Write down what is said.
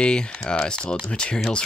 I still have the materials.